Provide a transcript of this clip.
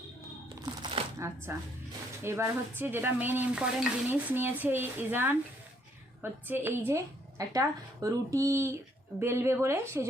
আচ্ছা, এবার হচ্ছে যেটা মেন ইম্পর্টেন্ট জিনিস নিয়েছে ইজান, হচ্ছে এই যে একটা রুটি বেলবে বলে সেই।